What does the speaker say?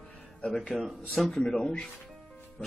Avec un simple mélange.